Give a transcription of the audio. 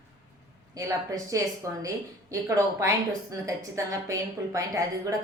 ఇలా ప్రెస్ చేసుకోండి. ఇక్కడ ఒక పాయింట్ వస్తుంది ఖచ్చితంగా, పెయిన్ఫుల్ పాయింట్, అది కూడా.